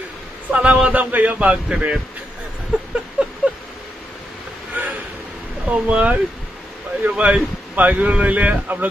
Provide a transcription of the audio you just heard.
চানা বাদাম খাইয়া বাঘ টেনে। ও ভাই, ভাই রে ভাই, বাঘ লইলে আমরা।